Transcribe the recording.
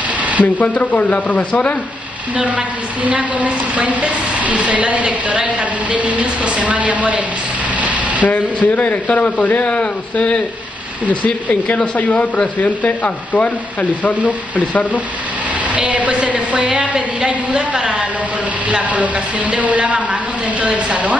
Me encuentro con la profesora Norma Cristina Gómez Cifuentes y soy la directora del Jardín de Niños José María Morelos. Señora directora, ¿me podría usted decir en qué los ha ayudado el presidente actual, Elizardo? Pues se le fue a pedir ayuda para la colocación de un lavamanos dentro del salón.